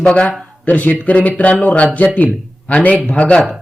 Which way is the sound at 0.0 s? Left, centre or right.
Left.